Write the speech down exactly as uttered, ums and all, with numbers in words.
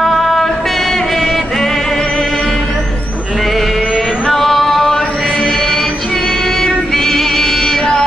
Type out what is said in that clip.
Fedel, le note ci invia.